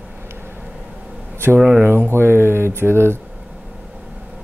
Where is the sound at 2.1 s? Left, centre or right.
Right.